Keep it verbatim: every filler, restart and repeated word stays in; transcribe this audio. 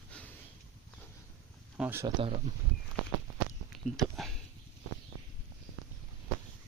অসাধারণ কিন্তু।